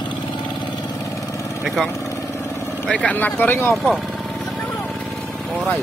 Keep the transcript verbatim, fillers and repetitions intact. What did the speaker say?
Eh, Gong. Kowe gak naktor ngopo? Ora.